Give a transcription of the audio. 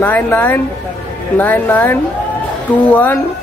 999921।